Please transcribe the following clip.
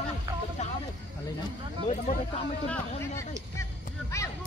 ចោលទេ មើលតែមើលទៅចំឲ្យគុណមកយកទៅ។